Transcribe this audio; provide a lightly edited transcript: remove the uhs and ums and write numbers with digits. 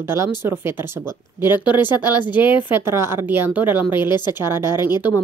Dalam survei tersebut. Direktur Riset LSJ Vetra Ardianto dalam rilis secara daring itu